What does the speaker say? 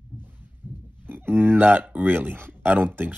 Not really. I don't think